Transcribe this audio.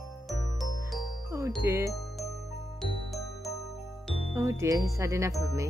Oh dear. Oh dear, he's had enough of me.